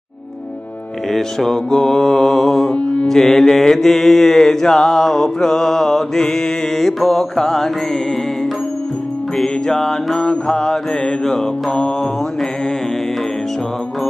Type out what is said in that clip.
এসো গো জেলে দিয়ে যাও প্রদীপ খানি, বিজান ঘরের কোণে এসো গো।